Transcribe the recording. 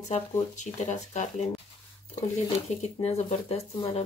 सबको अच्छी तरह से कर लेना। और ये देखिए कितना ज़बरदस्त हमारा।